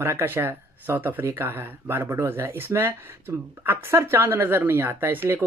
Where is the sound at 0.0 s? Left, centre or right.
Right.